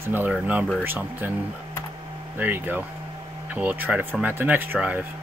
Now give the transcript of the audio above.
Another number or something. There you go. We'll try to format the next drive.